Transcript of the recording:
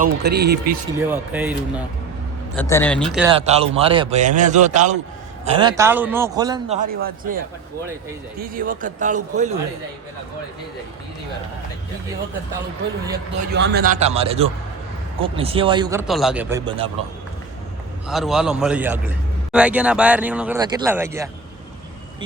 આવું કરી હી પીસી લેવા કર્યું ના. અત્યારે હવે નીકળ્યા, તાળું મારે ભાઈ. હવે જો તાળું, હવે તાળું ન ખોલે ને તો સારી વાત છે. ગોળી થઈ જાય. ત્રીજી વખત તાળું ખોલ્યું છે. પેલા ગોળી થઈ જાય, બીજી વાર. ત્રીજી વખત તાળું ખોલ્યું. એક તો હજુ આમે નાટા મારે. જો કોકની સેવાયું કરતો લાગે ભાઈ બંધ આપણો. સારું હાલો, મળીએ આગળ. વાગ્યાના બહાર નીકળો કરતા કેટલા વાગ્યા?